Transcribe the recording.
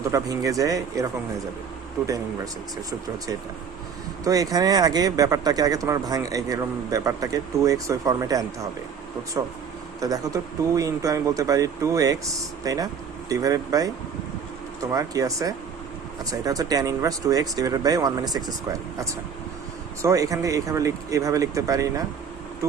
ভেঙে যায়, এরকম হয়ে যাবে। Two tan inverse x এর সূত্র হচ্ছে এটা। তো এখানে আগে ব্যাপারটাকে আগে তোমার এরকম ব্যাপারটাকে টু এক্স ওই ফর্মেটে আনতে হবে, বুঝছো? তো দেখো তো, টু ইন্টু আমি বলতে পারি টু এক্স, তাই না? ডিভাইডেড বাই তোমার কি আছে? আচ্ছা, এটা হচ্ছে tan inverse two x divided by one minus x square। আচ্ছা, সো এখান থেকে এভাবে লিখতে পারি না? টু।